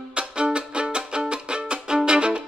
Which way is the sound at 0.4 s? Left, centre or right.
Right.